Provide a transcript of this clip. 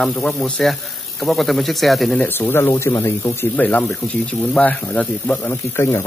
Cho các bác mua xe. Các bác quan tâm đến chiếc xe thì liên hệ số Zalo trên màn hình 0975 709 943. Ngoài ra thì các bác đăng ký kênh ở.